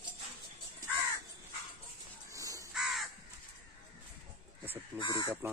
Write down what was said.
ऐसे ब्लूबेरी का प्लांट।